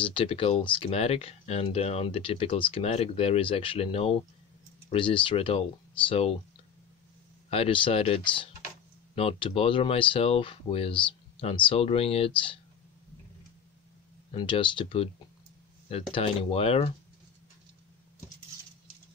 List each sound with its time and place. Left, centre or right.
0.0 s speech: centre
7.4 s speech: centre
14.3 s speech: centre